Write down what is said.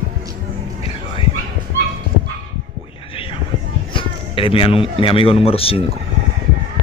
Míralo ahí. William se llama. Él es mi amigo número 5.